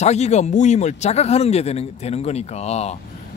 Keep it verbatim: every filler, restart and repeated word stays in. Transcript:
자기가 무임을 자각하는 게 되는, 되는 거니까.